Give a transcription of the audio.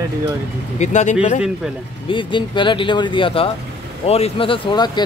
Delivery दी थी। कितना दिन पहले? 20 दिन पहले। 20 दिन पहले डिलीवरी दिया था और इसमें से 16।